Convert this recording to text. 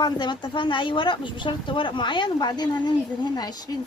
زي ما اتفقنا اي ورق، مش بشرط ورق معين. وبعدين هننزل هنا 20.